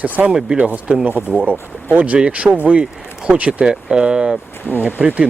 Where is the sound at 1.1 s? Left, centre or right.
Left.